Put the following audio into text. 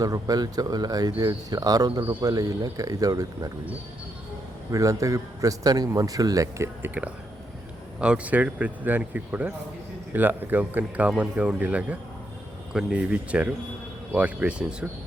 రూపాయలు, 500, 600 రూపాయలు అయ్యేలాగా ఇది అడుగుతున్నారు వీళ్ళు. వీళ్ళంతా ప్రస్తుతానికి మనుషులు లెక్కే ఇక్కడ. అవుట్ సైడ్ ప్రతిదానికి కూడా ఇలా గబుకని కామన్గా ఉండేలాగా కొన్ని ఇవి ఇచ్చారు, వాష్ బేసిన్స్.